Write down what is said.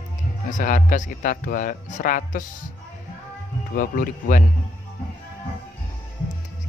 Yang seharga sekitar 120 ribuan.